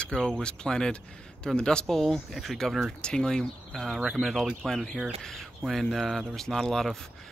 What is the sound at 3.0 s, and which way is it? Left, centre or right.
Speech, centre.